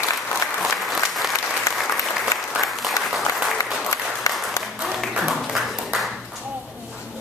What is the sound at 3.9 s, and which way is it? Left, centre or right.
Applause, left.